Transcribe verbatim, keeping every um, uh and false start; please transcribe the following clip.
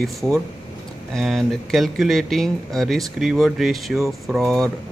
Four and calculating a risk reward ratio for.